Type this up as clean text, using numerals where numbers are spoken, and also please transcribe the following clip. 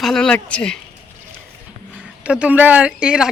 ভালো লাগছে। তো তোমরা এর।